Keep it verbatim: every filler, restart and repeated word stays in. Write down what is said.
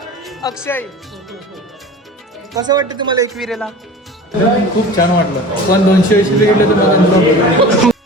अक्षय, कसं वाटतं तुम्हाला एकविरेला? खूप छान वाटलं, पण दोनशे ऐंशी घेतले तर मला.